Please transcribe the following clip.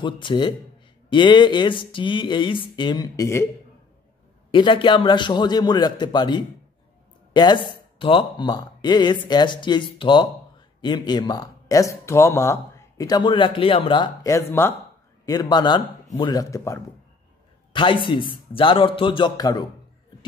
হচ্ছে ASTHMA। এটাকে আমরা সহজে মনে রাখতে পারি এস থ মা, ASSTH থ MA মা, এস থ মা। এটা মনে রাখলেই আমরা অ্যাজমা এর বানান মনে রাখতে পারবো। থাইসিস, যার অর্থ যক্ষা রোগ।